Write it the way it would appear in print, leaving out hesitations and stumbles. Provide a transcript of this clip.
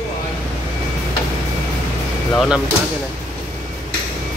Lộ 58 nha nè.